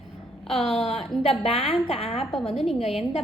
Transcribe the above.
இந்த பேங்க் ஆப்பை வந்து நீங்கள் எந்த